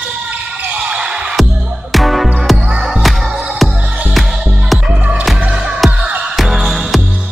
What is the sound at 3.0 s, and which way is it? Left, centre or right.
Music, centre.